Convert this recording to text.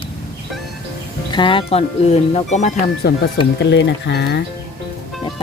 ค่ะก่อนอื่นเราก็มาทำส่วนผสมกันเลยนะคะ